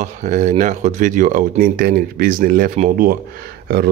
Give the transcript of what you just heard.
ناخد فيديو أو اتنين تاني بإذن الله في موضوع.